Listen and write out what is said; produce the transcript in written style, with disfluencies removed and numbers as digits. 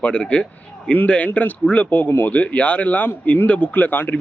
இருக்குது. இந்த என்ட்ரன்ஸ் உள்ளே போகும்போது யாரெல்லாம் இந்த புக்கில் கான்ட்ரிபியூட்.